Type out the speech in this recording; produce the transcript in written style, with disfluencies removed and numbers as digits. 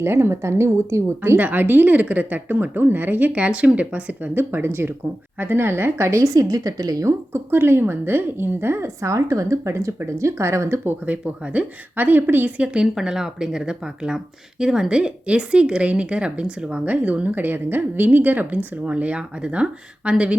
நம்ம தண்ணி ஊற்றி ஊற்றி அந்த அடியில் இருக்கிற தட்டு மட்டும் நிறைய கால்சியம் டெபாசிட் வந்து படிஞ்சிருக்கும். அதனால் கடைசி இட்லி தட்டுலையும் குக்கர்லையும் வந்து இந்த சால்ட் வந்து படிஞ்சு படிஞ்சு கரை வந்து போகவே போகாது. அதை எப்படி ஈஸியாக க்ளீன் பண்ணலாம் அப்படிங்கிறத பார்க்கலாம். இது வந்து எசிக் ரெய்னிகர் அப்படின்னு சொல்லுவாங்க. இது ஒன்றும் கிடையாதுங்க, வினிகர் அப்படின்னு சொல்லுவோம் இல்லையா, அதுதான். அந்த.